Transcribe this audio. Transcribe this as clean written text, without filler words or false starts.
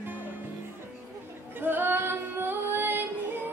Come away.